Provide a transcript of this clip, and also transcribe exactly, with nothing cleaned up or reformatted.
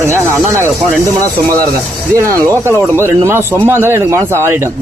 நான் அண்ணா நகர் போனால் ரெண்டு மணி நேரம் சும்மா தான் இருந்தேன். இதே நான் லோக்கலில் ஓட்டும்போது ரெண்டு மணி நேரம் சும்மா இருந்தாலும் எனக்கு மனசு ஆடிடும்.